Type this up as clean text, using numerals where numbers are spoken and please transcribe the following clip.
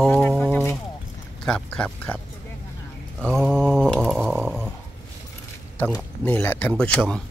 โอ้ เขาจะไม่ออกค่ะ ครับครับครับ จะแย่งอาหาร โอ้โอ้โอ้โอ้โอ้ต้องนี่แหละท่านผู้ชม